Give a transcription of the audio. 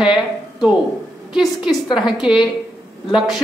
है तो किस किस तरह के लक्षण।